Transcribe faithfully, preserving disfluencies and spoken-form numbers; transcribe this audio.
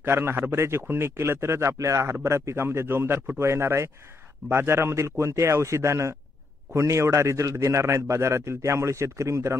कारण हरभऱ्याची खुडणी केलं तरच आपल्या हरभरा पिकामध्ये जोमदार फुटवा येणार आहे. बाजारामधील कोणत्याही औषधानं खुडणी एवढा रिझल्ट देणार नाहीत बाजारातील. त्यामुळे शेतकरी मित्रांनो.